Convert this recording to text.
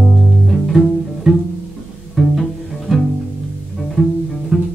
(no speech)